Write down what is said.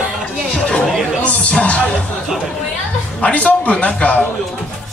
アニソン部なんか。